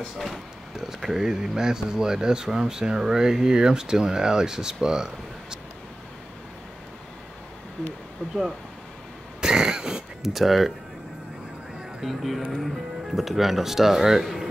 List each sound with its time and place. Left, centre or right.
0.7 s speech: centre
4.8 s a sound: centre
9.4 s throat clearing: centre
10.2 s speech: centre
12.0 s speech: centre